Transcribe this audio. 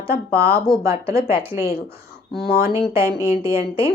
బాబు బట్టలు పెట్టలేదు. Morning time ఏంటి అంటే.